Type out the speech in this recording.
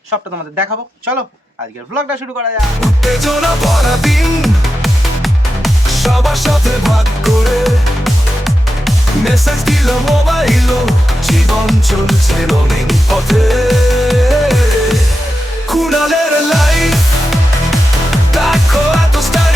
সবটা তোমাদের দেখাবো। চলো আজকের ব্লগটা শুরু করা যাক। উত্তেজনা ভরা দিন সবার সাথে ভাগ করে, মেসেজ দিল মোবাইল, জীবন চলছে রঙিন পথে। কুণালের লাইফ দেখো এত।